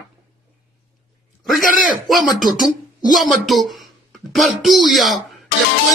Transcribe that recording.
Regardez, Ouamato, partout il y a les points.